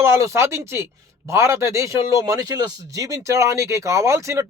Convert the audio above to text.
సాధించి భారతదేశంలో మనుషులు జీవించడానికి కావాల్సిన.